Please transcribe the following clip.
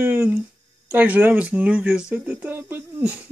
Actually, that was Lucas at the time, but.